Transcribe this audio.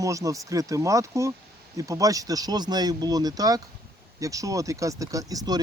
Можна вскрити матку і побачити, що з нею було не так. Якщо от якась така історія.